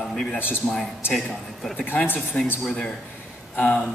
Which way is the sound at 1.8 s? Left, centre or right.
Left.